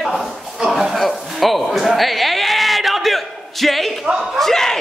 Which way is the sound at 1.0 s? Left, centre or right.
Centre.